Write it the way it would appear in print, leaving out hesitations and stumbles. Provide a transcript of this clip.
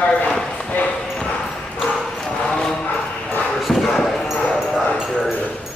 First cat I got a carrier.